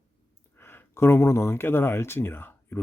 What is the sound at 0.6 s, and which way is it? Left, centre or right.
Speech, left.